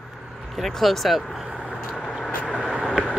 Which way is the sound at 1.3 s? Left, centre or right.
Centre.